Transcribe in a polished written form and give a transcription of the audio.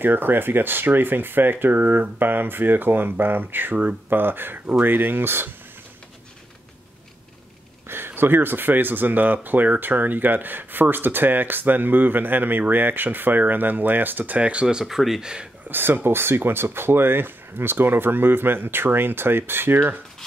Aircraft. You got strafing factor, bomb vehicle, and bomb troop ratings. So here's the phases in the player turn. You got first attacks, then move and enemy reaction fire, and then last attack. So that's a pretty simple sequence of play. I'm just going over movement and terrain types here.